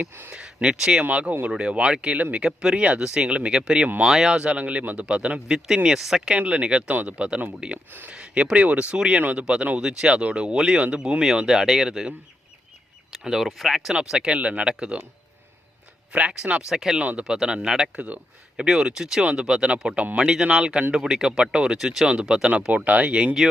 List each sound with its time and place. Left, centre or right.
0.3 s speech: centre
1.0 s speech: right; by 6.3 s centre
6.3 s speech: centre
13.2 s speech: centre
16.1 s speech: centre
17.0 s speech: right
17.3 s speech: centre
17.9 s speech: right